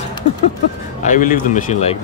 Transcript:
I will leave the machine like